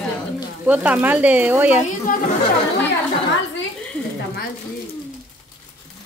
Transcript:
Puro tamal de olla. Ahí no hace mucha bulla el tamal, sí. El tamal, sí.